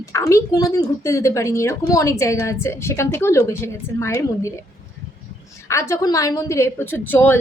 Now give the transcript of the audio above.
আমি কোনোদিন ঘুরতে যেতে পারিনি এরকমও অনেক জায়গা আছে, সেখান থেকেও লোক এসে গেছেন মায়ের মন্দিরে। আর যখন মায়ের মন্দিরে প্রচুর জল।